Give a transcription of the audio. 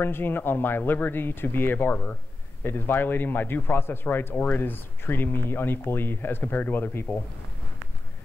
Infringing on my liberty to be a barber. It is violating my due process rights, or it is treating me unequally as compared to other people.